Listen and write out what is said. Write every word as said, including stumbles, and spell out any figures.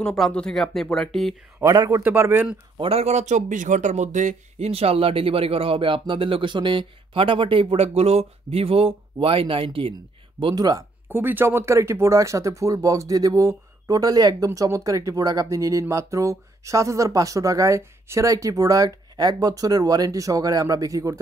কোনো প্রান্ত থেকে আপনি এই প্রোডাক্টটি অর্ডার করতে পারবেন। অর্ডার করার চব্বিশ ঘন্টার মধ্যে ইনশাআল্লাহ ডেলিভারি করা হবে আপনাদের লোকেশনে। ফাটাফাটি এই প্রোডাক্টগুলো ভিভো ওয়াই নাইনটিন। বন্ধুরা, খুবই চমৎকার একটি প্রোডাক্ট, সাথে ফুল বক্স দিয়ে দেবো। টোটালি একদম চমৎকার একটি প্রোডাক্ট আপনি নিয়ে নিন মাত্র সাত হাজার পাঁচশো টাকায়। সেরা একটি প্রোডাক্ট, এক বছরের ওয়ারেন্টি সহকারে আমরা বিক্রি করতে।